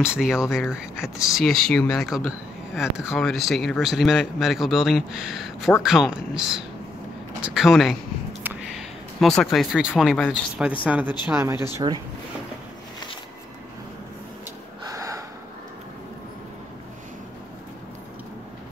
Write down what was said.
To the elevator at the CSU Medical, at the Colorado State University Medical Building, Fort Collins. It's a Kone. Most likely 320 by the sound of the chime I just heard.